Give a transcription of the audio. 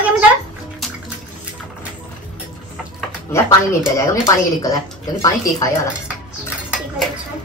यार पानी नहीं पिया जाएगा, मुझे पानी की दिक्कत है क्योंकि पानी तीखा है वाला।